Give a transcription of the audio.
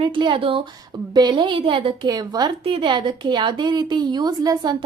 ಅದು ಬೆಲೆ ಇದೆ, ಅದಕ್ಕೆ ವರ್ತ್ ಇದೆ, ಅದಕ್ಕೆ ಯಾವುದೇ ರೀತಿ ಯೂಸ್ಲೆಸ್ ಅಂತ.